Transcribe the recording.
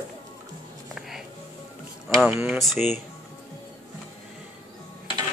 Let me see.